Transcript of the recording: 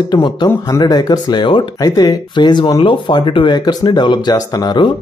మొత్తం 100 acres layout. అయితే phase 1 లో 42 ఏకర్స్ ని డెవలప్ చేస్తున్నారు.